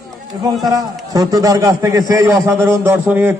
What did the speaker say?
এবং তারা সত্যদার কাছ থেকে সেই অসাধারণ দর্শনীয়।